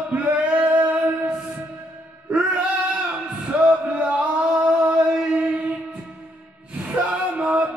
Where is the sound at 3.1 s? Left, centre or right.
Centre.